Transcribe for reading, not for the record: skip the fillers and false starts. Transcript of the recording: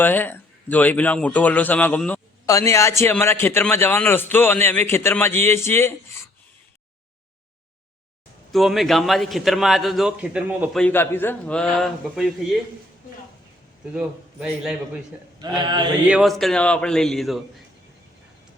હે. જો એ પેલા મોટો વલ્લો છે અમારા ગામનો. અને આ છે અમારા ખેતરમાં જવાનો રસ્તો અને અમે ખેતરમાં જઈએ છીએ. તો અમે ગામમાંથી ખેતરમાં આવ્યા તો જો ખેતરમાં બપૈયું કાપ્યું છે. હવે બપૈયું ખાઈએ. તો જો ભાઈ, લાઈ બપૈયું છે. ભાઈએ વોશ કરીને હવે આપણે લઈ લીધો.